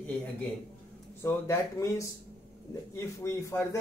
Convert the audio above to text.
A again. So that means if we further